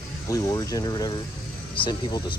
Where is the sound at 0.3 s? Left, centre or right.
Centre.